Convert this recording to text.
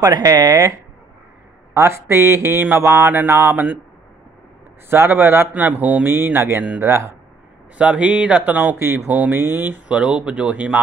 पर है अस्ति हिमवान नाम सर्वरत्न भूमि नगेंद्र, सभी रत्नों की भूमि स्वरूप जो